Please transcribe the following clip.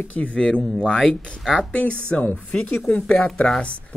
Que ver um like, atenção, fique com o pé atrás.